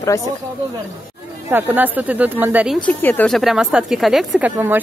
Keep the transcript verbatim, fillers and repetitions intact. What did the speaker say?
Просек. Так, у нас тут идут мандаринчики. Это уже прям остатки коллекции, как вы можете.